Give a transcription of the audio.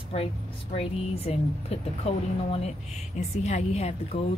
Spray these and put the coating on it, and see how you have the gold.